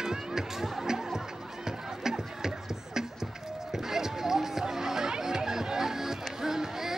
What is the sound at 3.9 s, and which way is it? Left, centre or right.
Music, centre.